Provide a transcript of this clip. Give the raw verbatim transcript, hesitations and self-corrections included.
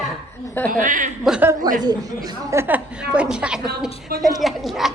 เอามา เบิ่งว่าสิเพิ่นยายเพิ่นยายยาย